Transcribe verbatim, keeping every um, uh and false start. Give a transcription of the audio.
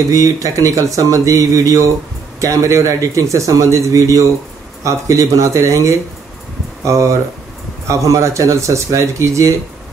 भी टेक्निकल संबंधी वीडियो, कैमरे और एडिटिंग से संबंधित वीडियो आपके लिए बनाते रहेंगे। और आप हमारा चैनल सब्सक्राइब कीजिए।